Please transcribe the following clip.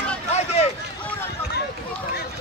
Haide!